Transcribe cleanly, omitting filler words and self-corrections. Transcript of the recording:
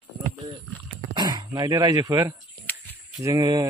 नायदो रायजोफोर, जोङो।